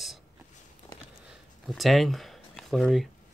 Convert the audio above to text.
Letang, Fleury.